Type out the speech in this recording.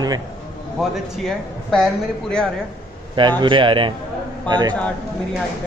में बहुत अच्छी है, पैर मेरे पूरे आ रहे हैं। पैर पूरे आ रहे हैं। 5'8" मेरी हाइट।